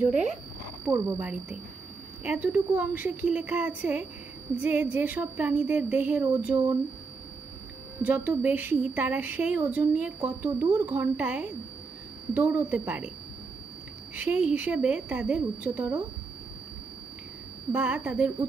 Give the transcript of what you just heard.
জোরে পড়বো বাড়িতে। এতটুকু অংশে কি লেখা আছে যে যেসব প্রাণীদের দেহের ওজন যত বেশি তারা সেই ওজন নিয়ে কত দূর ঘন্টায় দৌড়তে পারে, সেই হিসেবে তাদের উচ্চতর বা তাদের।